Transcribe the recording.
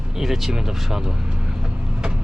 I lecimy do przodu.